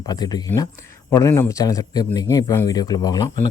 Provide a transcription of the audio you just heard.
பார்த்துட்டு இருக்கீங்கன்னா உடனே நம்ம சேனல் சப்ஸ்கிரைப் பண்ணிக்கங்க. இப்போ வாங்க வீடியோக்குள்ளே போகலாம்.